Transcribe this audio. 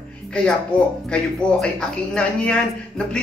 Kaya po, kayo po ay aking inaanyayahan na please.